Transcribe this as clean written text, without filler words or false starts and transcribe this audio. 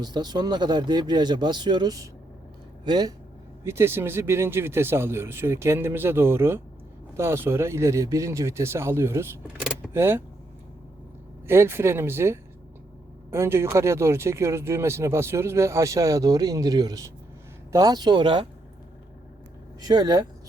Sonuna kadar debriyaja basıyoruz ve vitesimizi birinci vitese alıyoruz. Şöyle kendimize doğru, daha sonra ileriye birinci vitese alıyoruz ve el frenimizi önce yukarıya doğru çekiyoruz, düğmesine basıyoruz ve aşağıya doğru indiriyoruz. Daha sonra şöyle.